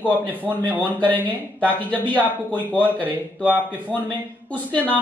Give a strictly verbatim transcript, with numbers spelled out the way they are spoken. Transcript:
को अपने फोन में ऑन करेंगे ताकि जब भी आपको कोई कॉल करे तो आपके फोन में उसके नाम।